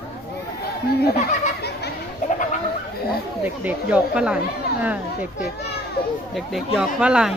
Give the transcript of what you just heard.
เด็กๆหยอกฝรั่ง เด็กๆหยอกฝรั่ง